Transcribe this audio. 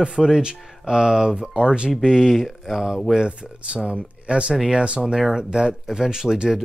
Footage of RGB with some SNES on there that eventually did